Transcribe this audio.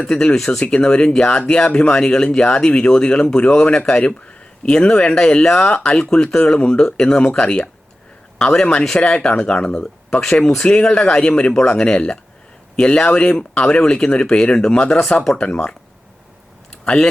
ത്തിൽ വിശ്വസിക്കുന്നവരും ജാത്യാഭിമാനികളും ജാതി വിരോധികളും പുരോഗമനക്കാരും എന്ന് വേണ്ട എല്ലാ അൽക്കുൽത്തുകളുമുണ്ട് എന്ന് നമുക്കറിയാം. അവരെ മനുഷ്യരായിട്ടാണ് കാണുന്നത്. പക്ഷേ മുസ്ലിങ്ങളുടെ കാര്യം വരുമ്പോൾ അങ്ങനെയല്ല. എല്ലാവരെയും അവരെ വിളിക്കുന്നൊരു പേരുണ്ട്, മദ്രസ പൊട്ടന്മാർ.